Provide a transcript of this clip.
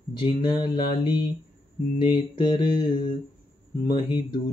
जिन लाली नेतर मही.